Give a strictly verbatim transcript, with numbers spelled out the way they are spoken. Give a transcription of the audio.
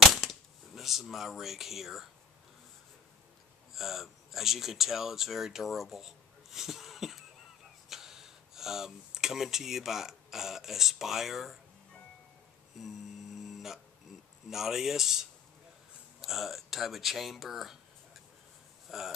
This is my rig here. Uh, as you can tell, it's very durable. um, coming to you by uh, Aspire Nautius uh, type of chamber. Uh,